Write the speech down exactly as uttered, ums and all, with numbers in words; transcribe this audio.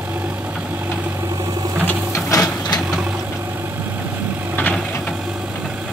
(no speech)